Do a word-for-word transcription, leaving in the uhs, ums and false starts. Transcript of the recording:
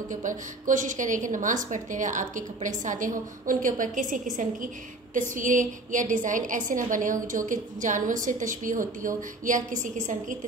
के ऊपर कोशिश करें कि नमाज़ पढ़ते हुए आपके कपड़े सादे हों, उनके ऊपर किसी किस्म की तस्वीरें या डिज़ाइन ऐसे ना बने हो जो कि जानवर से तशबीह होती हो या किसी किस्म की।